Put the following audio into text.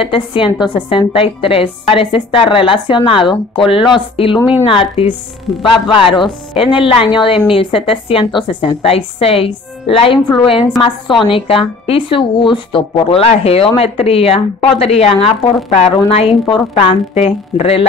1763 parece estar relacionado con los Illuminatis bávaros en el año de 1766. La influencia masónica y su gusto por la geometría podrían aportar una importante relación.